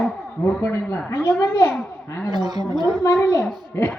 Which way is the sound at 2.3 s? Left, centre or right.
Right.